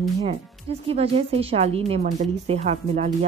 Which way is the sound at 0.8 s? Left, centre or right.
Right.